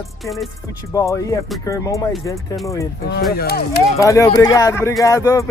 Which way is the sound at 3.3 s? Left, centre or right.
Left.